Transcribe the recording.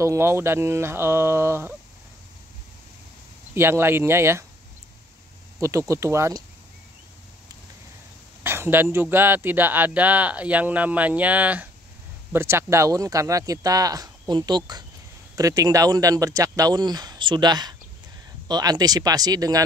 Tungau dan yang lainnya ya, kutu-kutuan. Dan juga tidak ada yang namanya bercak daun karena kita untuk keriting daun dan bercak daun sudah antisipasi dengan.